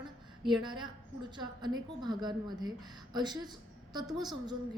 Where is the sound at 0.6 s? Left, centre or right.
Centre.